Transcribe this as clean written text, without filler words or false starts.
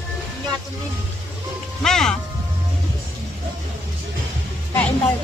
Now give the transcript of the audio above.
Ma! Kain tayo.